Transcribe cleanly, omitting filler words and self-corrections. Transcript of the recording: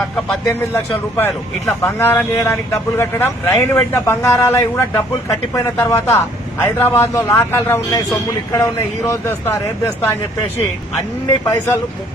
18 లక్షల రూపాయలు ఇట్లా బంగారం చేయడానికి డబ్బులు కట్టడం, ట్రైన్ పెట్టిన బంగారాలు కూడా డబ్బులు కట్టిపోయిన తర్వాత హైదరాబాద్ లో లాకర్లో ఉన్నాయి సొమ్ములు, ఇక్కడ ఉన్నాయి, ఈ రోజు తెస్తా రేపు తెస్తా అని చెప్పేసి అన్ని పైసలు.